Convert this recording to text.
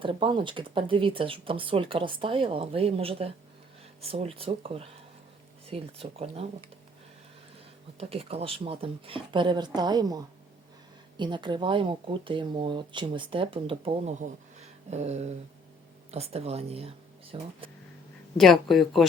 Три баночки. Тепер дивіться, щоб там солька розтаяла, ви можете соль, цукор, сіль, цукор, да? От. От так їх калашматим. Перевертаємо і накриваємо, кутаємо чимось теплим до повного остивання. Все. Дякую.